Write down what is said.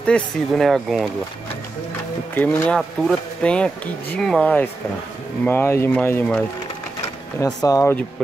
Tecido, né, a gôndola. Porque miniatura tem aqui demais, cara. Demais, demais, demais. Tem essa Audi.